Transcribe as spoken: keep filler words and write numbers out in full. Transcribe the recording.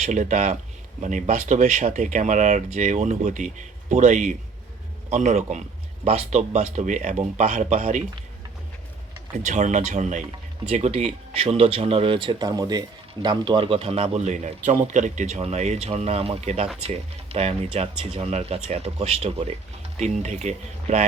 আসলে তা মানে বাস্তবের সাথে ক্যামেরার যে অনুভূতি পুরাই অন্যরকম। বাস্তব বাস্তবে এবং পাহাড় পাহাড়ি, ঝর্ণা ঝর্ণাই। যে কটি সুন্দর ঝর্ণা রয়েছে তার মধ্যে দামতোয়ার কথা না বললেই নয়। চমৎকার একটি ঝর্ণা। এই ঝর্ণা আমাকে ডাকছে, তাই আমি যাচ্ছি ঝর্ণার কাছে এত কষ্ট করে। তিন থেকে প্রায়।